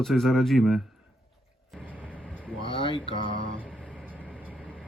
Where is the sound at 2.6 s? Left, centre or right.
Centre.